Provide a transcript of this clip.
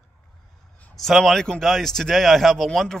السلام عليكم guys. Today I have a wonderful